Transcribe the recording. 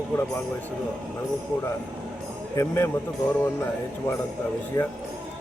ಕೂಡ ಭಾಗವಹಿಸೋದು ನನಗೂ ಕೂಡ ಹೆಮ್ಮೆ ಮತ್ತು ಗೌರವವನ್ನು ಹೆಚ್ಚು ಮಾಡೋಂಥ ವಿಷಯ.